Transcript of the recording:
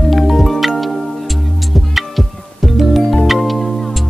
(no speech)